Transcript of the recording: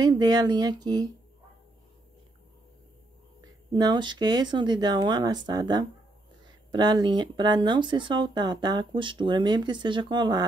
Prender a linha aqui. Não esqueçam de dar uma laçada pra linha, pra não se soltar, tá? A costura, mesmo que seja colada.